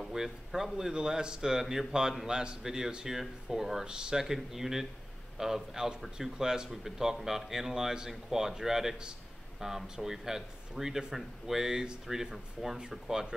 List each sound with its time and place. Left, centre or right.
0.0 s a man's voice: centre